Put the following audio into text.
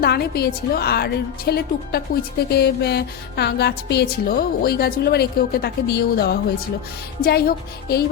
দানে পেয়েছিল, আর ছেলে টুকটাক কুইচি থেকে গাছ পেয়েছিল, ওই গাছগুলো আবার একে ওকে তাকে দিয়েও দেওয়া হয়েছিল। যাই হোক, এই।